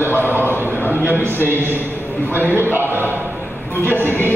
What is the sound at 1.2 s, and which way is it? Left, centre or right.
A man's voice, right.